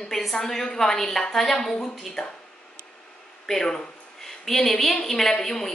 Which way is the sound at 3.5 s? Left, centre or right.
Centre.